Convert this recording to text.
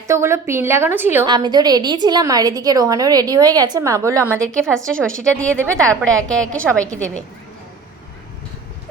এতগুলো পিন লাগানো ছিল। আমি তো রেডি ছিলাম, আর এদিকে রোহানও রেডি হয়ে গেছে। মা বললো আমাদেরকে ফার্স্টে ষষ্ঠীটা দিয়ে দেবে, তারপরে একে একে সবাইকে দেবে।